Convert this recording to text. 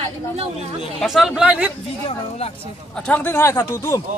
Pasal blind hit. A ṭhang ding hai kha tu tum.